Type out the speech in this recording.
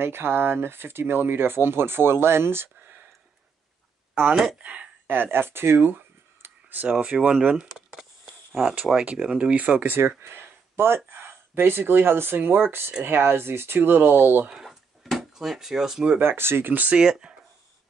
Nikon 50mm f1.4 lens on it at f2. So if you're wondering, that's why I keep having to refocus here. But basically how this thing works, it has these two little clamps here. I'll just move it back so you can see it.